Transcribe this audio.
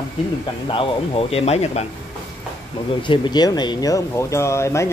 Chín đường Trần Hưng Đạo ủng hộ cho em ấy nha các bạn. Mọi người xem video này nhớ ủng hộ cho em ấy nha.